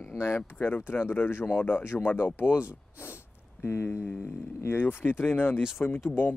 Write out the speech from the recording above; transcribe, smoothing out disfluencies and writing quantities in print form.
Na época era o treinador, era o Gilmar Dalpozo, e aí eu fiquei treinando, e isso foi muito bom.